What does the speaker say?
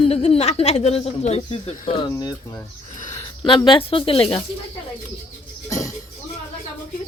না না, এই জন্য বিক্রি তো করার নিয়ত নাই। না, ব্যস্ত কে লেগা?